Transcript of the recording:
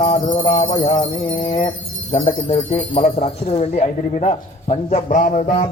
గండ కింద పెట్టి మళ్ళీ అక్షరం వెళ్ళి ఐదురి మీద పంచబ్రాహ్మణ.